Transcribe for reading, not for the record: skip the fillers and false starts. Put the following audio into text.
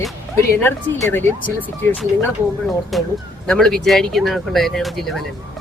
ഒരു എനർജി ലെവലിൽ ചില സിറ്റുവേഷൻ നിങ്ങൾ പോകുമ്പോൾ ഓർത്തോളൂ, നമ്മൾ വിചാരിക്കുന്ന കണക്കുള്ള എനർജി ലെവലല്ല.